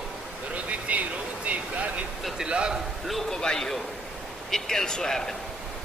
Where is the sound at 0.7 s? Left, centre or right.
Right.